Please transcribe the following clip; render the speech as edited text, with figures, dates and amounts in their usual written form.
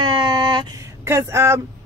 Because